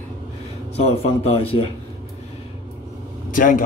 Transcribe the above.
稍微放大一下，这样。